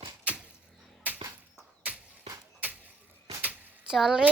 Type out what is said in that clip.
চল।